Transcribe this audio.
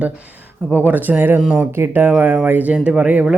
അപ്പോൾ കുറച്ച് നേരം ഒന്ന് നോക്കിയിട്ട് വൈജയന്തി പറയും, ഇവൾ.